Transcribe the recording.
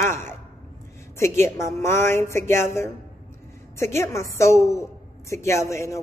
To get my mind together, to get my soul together in a